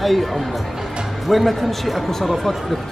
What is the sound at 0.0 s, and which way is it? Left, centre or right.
Speech, centre.